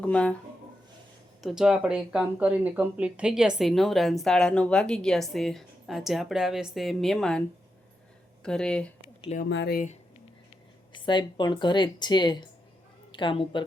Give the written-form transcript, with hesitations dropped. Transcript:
માં તો જો આપણે કામ કરીને કમ્પ્લીટ થઈ ગયા છે નવરા, 9:30 વાગી ગયા છે. આજે આપણે આવે છે મહેમાન ઘરે, એટલે અમારે સાહેબ પણ ઘરે જ છે કામ ઉપર.